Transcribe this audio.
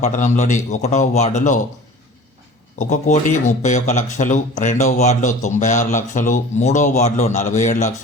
పట్టణంలోని 1వ వార్డులో 1 కోటి 31 లక్షలు, రెండవ వార్డులో 96 లక్షలు, మూడవ వార్డులో 47 లక్షలు.